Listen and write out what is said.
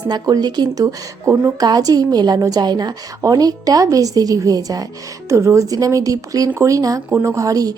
না করলে কিন্তু কোনো কাজই মেলানো যায় না, অনেকটা বেশ দেরি হয়ে যায়। তো রোজ দিন আমি ডিপ ক্লিন করি না কোনো ঘরই।